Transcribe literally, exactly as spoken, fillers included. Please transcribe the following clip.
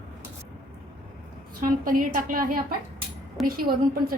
छान पनीर टाकलं आहे आपण. थोडीशी वरून पण.